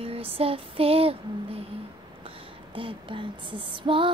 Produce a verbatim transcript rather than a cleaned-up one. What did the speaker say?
There's a feeling that binds a small.